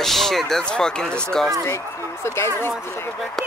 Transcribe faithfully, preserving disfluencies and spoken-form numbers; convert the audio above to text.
Shit, that's fucking disgusting. So guys, please be like.